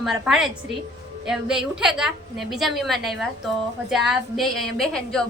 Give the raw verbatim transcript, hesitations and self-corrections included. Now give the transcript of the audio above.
અમારા ભાણેજ શ્રી એ બે ઉઠે ગયા ને બીજા મહેમાન આવ્યા, તો હજી આ બે અહીંયા બહેન જો.